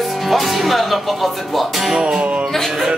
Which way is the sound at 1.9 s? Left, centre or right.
Centre.